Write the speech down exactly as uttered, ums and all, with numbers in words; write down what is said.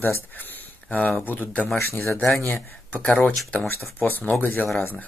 Даст. Будут домашние задания покороче, потому что в пост много дел разных.